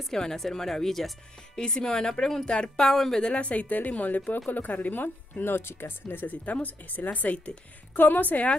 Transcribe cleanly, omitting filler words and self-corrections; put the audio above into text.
Que van a hacer maravillas. Y si me van a preguntar, Pau, en vez del aceite de limón, ¿le puedo colocar limón? No, chicas, necesitamos es el aceite. ¿Cómo se hace?